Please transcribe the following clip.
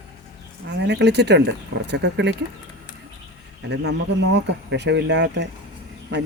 അങ്ങനെ കിളിച്ചിട്ടുണ്ട്. കുറച്ചൊക്കെ കിളിക്കും. അല്ല, നമുക്ക് നോക്കാം. വിഷമില്ലാത്ത.